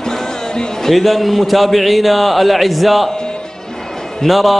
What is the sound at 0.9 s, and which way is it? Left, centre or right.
A man's voice, centre.